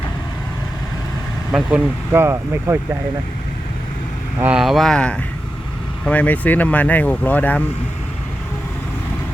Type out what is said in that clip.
บางคนก็ไม่เข้าใจนะ ว่า ทำไมไม่ซื้อน้ำมันให้หกล้อดำ